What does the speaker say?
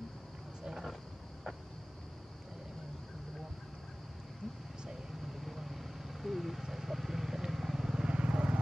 ใส่ ใส่มันบวง ใส่มันบวง ใส่กับปิ้งก็ได้.